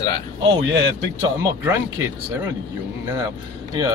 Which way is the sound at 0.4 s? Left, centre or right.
Right.